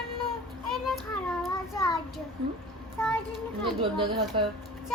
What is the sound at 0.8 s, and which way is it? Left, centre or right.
A child's voice, centre.